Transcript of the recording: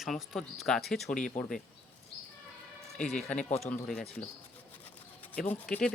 সমস্ত গাছে ছড়িয়ে পড়বে। এই যে এখানে পচন ধরে গেছিল এবং কেটে।